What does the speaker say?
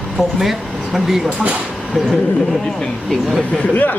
6 เมตร มันดีกว่าเท่าไหร่ นิดนึง จริง เพื่อ